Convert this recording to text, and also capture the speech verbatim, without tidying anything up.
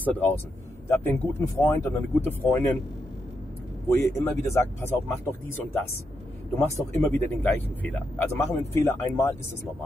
Da draußen. Da habt ihr einen guten Freund oder eine gute Freundin, wo ihr immer wieder sagt, pass auf, mach doch dies und das. Du machst doch immer wieder den gleichen Fehler. Also machen wir einen Fehler einmal, ist das normal.